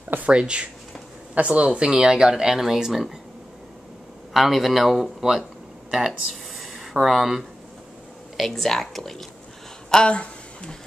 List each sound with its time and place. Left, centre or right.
0.3 s speech: right
4.3 s speech: centre
9.9 s speech: left